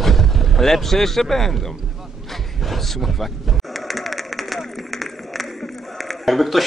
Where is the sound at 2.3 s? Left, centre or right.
Centre.